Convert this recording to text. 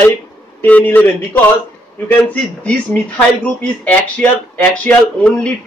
10, 11, because you can see this methyl group is axial only.